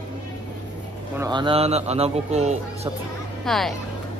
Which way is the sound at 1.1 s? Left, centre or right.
Centre.